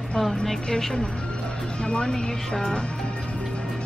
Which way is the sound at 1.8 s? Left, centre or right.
Left.